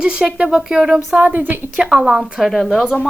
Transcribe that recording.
Şekle bakıyorum. Sadece iki alan taralı. O zaman